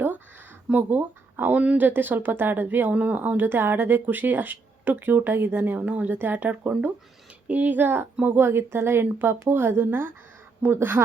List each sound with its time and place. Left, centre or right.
0.7 s speech: right